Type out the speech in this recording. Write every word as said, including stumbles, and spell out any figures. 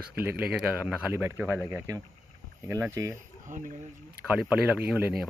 इसके ले लेके क्या करना, खाली बैठ के फ़ायदा क्या, क्यों निकलना चाहिए। हाँ निकलना चाहिए। खाली पड़ी लकड़ी क्यों लेनी है।